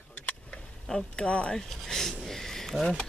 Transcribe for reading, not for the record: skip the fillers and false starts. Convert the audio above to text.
Oh god. Huh?